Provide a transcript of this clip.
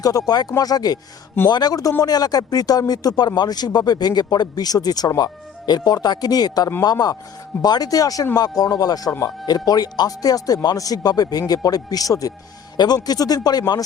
গত কয়েক মাস আগে ময়নাগুড়ি দমনি এলাকায় পিতার মৃত্যুর পর মানসিকভাবে ভেঙে পড়ে বিশ্বজিৎ শর্মা। এরপর তাকে নিয়ে তার মামা বাড়িতে আসেন মা কর্ণবালা শর্মা। এরপরই আস্তে আস্তে মানসিকভাবে ভেঙে পড়ে বিশ্বজিৎ এবং কিছুদিন পরে।